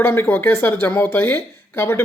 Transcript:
కూడా మీకు ఒకేసారి జమ అవుతాయి. కాబట్టి.